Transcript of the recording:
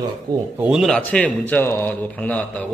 갖고 오늘 아침에 문자가 와가지고 방 나왔다고.